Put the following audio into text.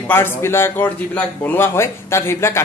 পাৰ্টছবিলাকৰ যিবিলাক বনোৱা হয়, তাত সেইবিলাক।